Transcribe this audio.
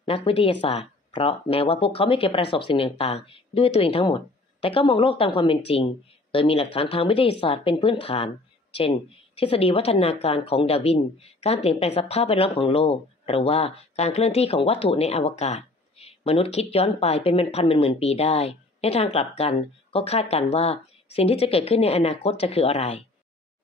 นักวิทยาศาสตร์ เพราะแม้ว่าพวกเขาไม่เคยประสบสิ่งต่างๆด้วยตัวเองทั้งหมด แต่ก็มองโลกตามความเป็นจริง โดยมีหลักฐานทางวิทยาศาสตร์เป็นพื้นฐาน เช่น ทฤษฎีวัฒนาการของดาร์วิน การเปลี่ยนแปลงสภาพแวดล้อมของโลก หรือว่าการเคลื่อนที่ของวัตถุในอวกาศ มนุษย์คิดย้อนไปเป็นพันๆหมื่นๆปีได้ ในทางกลับกันก็คาดการณ์ว่าสิ่งที่จะเกิดขึ้นในอนาคตจะคืออะไร